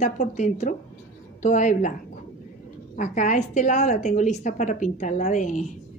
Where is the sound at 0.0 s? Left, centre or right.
Left.